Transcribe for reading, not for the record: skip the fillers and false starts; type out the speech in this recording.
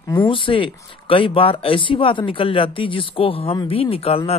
मुंह से कई बार ऐसी बात निकल जाती जिसको हम भी निकालना।